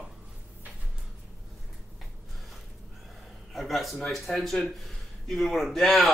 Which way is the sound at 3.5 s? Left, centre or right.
Centre.